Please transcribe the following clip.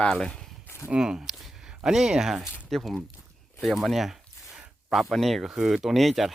าเลย อันนี้นะฮะที่ผมเตรียมมาเนี่ย ปรับอันนี้ก็คือตรงนี้จะ